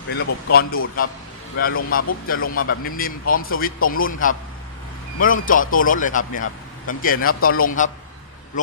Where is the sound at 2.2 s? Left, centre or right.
Left.